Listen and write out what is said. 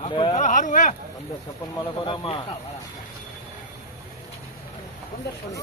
સારું હે. 1556 માં લખો રામા.